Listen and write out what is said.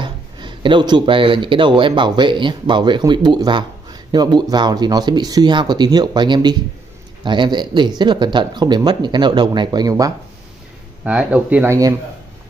Cái đầu chụp này là những cái đầu em bảo vệ nhé, bảo vệ không bị bụi vào. Nhưng mà bụi vào thì nó sẽ bị suy hao có tín hiệu của anh em đi. Đấy, em sẽ để rất là cẩn thận, không để mất những cái đầu này của anh em bác. Đấy, đầu tiên là anh em.